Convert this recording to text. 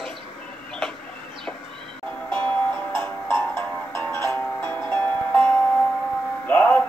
Love.